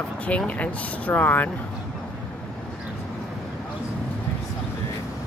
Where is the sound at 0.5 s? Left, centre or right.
Centre.